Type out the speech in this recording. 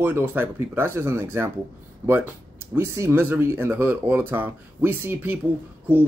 Those type of people. That's just an example. But we see misery in the hood all the time. We see people who